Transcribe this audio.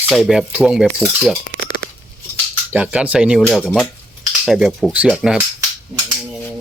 ใส่แบบทวงแบบผูกเสือก จากการใส่นิ้วแล้วก็มาใส่แบบผูกเสือกนะครับ นี่